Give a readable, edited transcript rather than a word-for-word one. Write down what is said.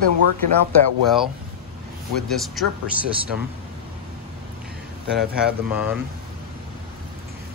Been working out that well with this dripper system that I've had them on.